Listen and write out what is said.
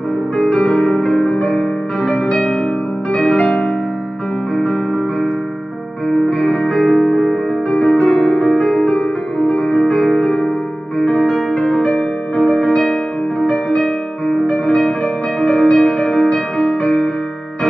(no speech)